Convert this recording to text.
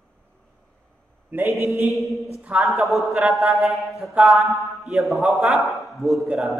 नई दिल्ली स्थान का बोध कराता है। थकान यह भाव का बोध कराता।